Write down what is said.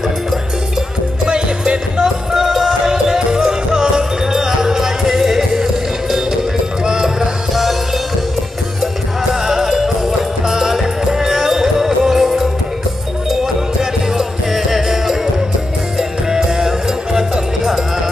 ไม่เป็นนกน้อยในกรงของใคร ความรักฉัน มันพาดเข้าวังป่าแล้ว ห่วงเงินดวงแก้ว แต่แล้วก็ต้องหา